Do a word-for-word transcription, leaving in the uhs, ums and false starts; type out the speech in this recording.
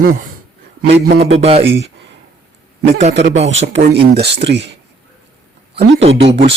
May mga babae nagtatrabaho sa porn industry. Ano to? Double.